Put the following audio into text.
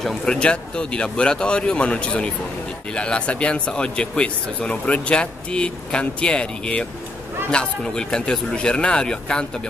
C'è un progetto di laboratorio ma non ci sono i fondi. La Sapienza oggi è questo, sono progetti, cantieri che nascono, quel cantiere sul Lucernario, accanto abbiamo